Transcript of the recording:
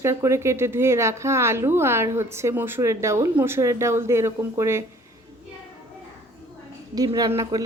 করে কেটে ধুয়ে রাখা আলু আর হচ্ছে মসুরের ডাউল। মসুরের ডাউল দিয়ে এরকম করে ডিম রান্না করলে।